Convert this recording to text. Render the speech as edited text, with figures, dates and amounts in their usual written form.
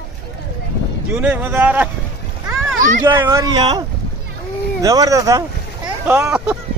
जूने मजा आ रहा है, एंजॉय हो रही है, हाँ? जबरदस्त। हाँ।